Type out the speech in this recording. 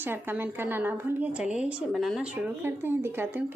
Share, comment करना ना भूलिए। चलिए इसे बनाना शुरू करते हैं, दिखाती हूँ।